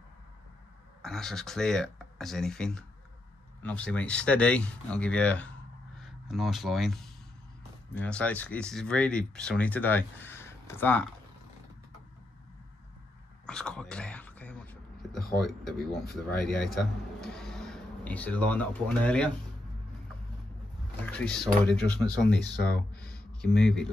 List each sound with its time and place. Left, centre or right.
1.0 s speech: centre
13.5 s a sound: centre
15.9 s speech: left
16.3 s speech: centre
21.0 s speech: centre